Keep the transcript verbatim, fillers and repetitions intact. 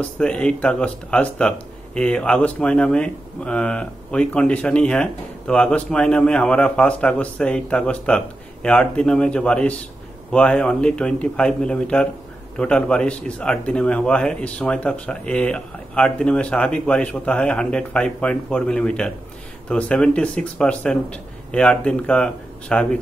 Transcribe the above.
से एट अगस्त आज तक ये अगस्त महीना में वही कंडीशन ही है। तो अगस्त महीना में हमारा फर्स्ट अगस्त से एट अगस्त तक ये आठ दिनों में जो बारिश हुआ है only twenty five millimetre total बारिश इस आठ दिनों में हुआ है। इस समय तक ये आठ दिनों में स्वाभाविक बारिश होता है hundred five point four millimetre. तो seventy six percent ये आठ दिन का स्वाभाविक।